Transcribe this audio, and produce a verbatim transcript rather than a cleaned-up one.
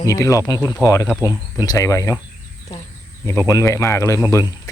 นี่เป็นหลอบของคุณพ่อนะครับผมเพิ่นใส่ไว้เนาะ จ้ะ นี่ผมแวะมาก็เลยมาเบิ่ง